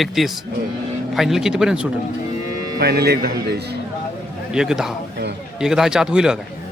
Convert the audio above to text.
31. Final कितीपर्यंत सुटेल? Final 1.10 द्यायची. 1.10. 1.10च्या आत होईल का काय?